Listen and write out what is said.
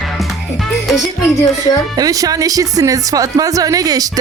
Eşit mi gidiyoruz şu an? Evet, şu an eşitsiniz. Fatma Azra öne geçti.